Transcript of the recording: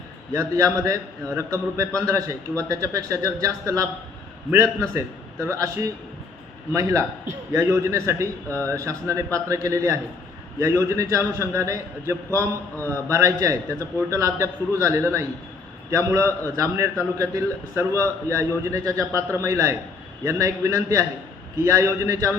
यामध्ये रक्कम रुपये 1500 किंवा त्याच्यापेक्षा जर जास्त लाभ मिळत नसेल तर अशी महिला या योजनेसाठी शासनाने पात्र केलेली आहे. या योजनेच्या अनुषंगाने जे फॉर्म भरायचे आहेत त्याचं पोर्टल अद्याप सुरू झालेलं नाही. त्यामुळं जामनेर तालुक्यातील सर्व या योजनेच्या ज्या पात्र महिला आहेत यांना एक विनंती आहे की या योजनेच्या.